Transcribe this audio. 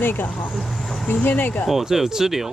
那个哈，明天那个。哦，这有支流。